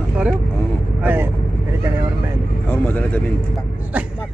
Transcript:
Sorry? Ay, pira jari horma ini. Horma ثلاثة بنت.